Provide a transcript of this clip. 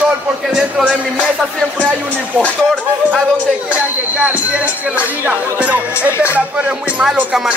Porque dentro de mi mesa siempre hay un impostor. A donde quieras llegar, quieres que lo diga, pero este rapero es muy malo, camarada.